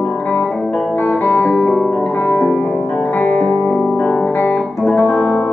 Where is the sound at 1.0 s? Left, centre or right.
Left.